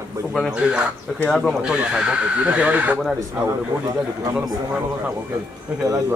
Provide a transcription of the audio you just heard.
Wogblɔ ne xe ya exe ya ɖo ame tɔ yi sa gbɔ. Ne xe ya ɖo gbɔ bena ɖe awo ɖe ko ɖe dza ɖe ko sɔnɔ bo kɔmla nɔ sa gbɔ ke ne xe ya la dzɔ.